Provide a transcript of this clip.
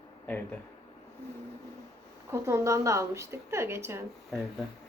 Evde. Koton'dan da almıştık da geçen. Evde.